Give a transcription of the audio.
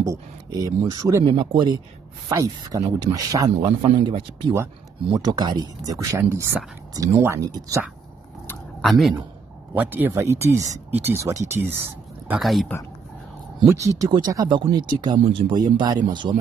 Mushure memakore 5 kana kuti 5 vanofanira kunge vachipiwa motokari dzekushandisa dzinyowani itsva. Ameno, whatever it is, it is what it is. Pakaipa. Muchiitiko chakabva kunoitika munzvimbo yeMbare mazuva.